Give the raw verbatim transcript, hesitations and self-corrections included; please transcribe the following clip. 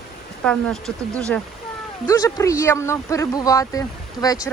Впевнена, що тут дуже, дуже приємно перебувати вечором.